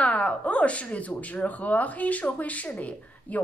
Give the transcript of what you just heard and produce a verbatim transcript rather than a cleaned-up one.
恶势力组织和黑社会势力有。